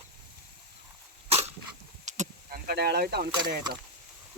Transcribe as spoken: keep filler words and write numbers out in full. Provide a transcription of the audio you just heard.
ನನ್ನ ಕಡೆ ಹಾಳಾಯ್ತು, ಅವನ ಕಡೆ ಆಯ್ತು.